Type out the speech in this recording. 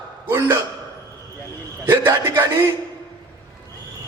गुंड हे त्या ठिकाणी.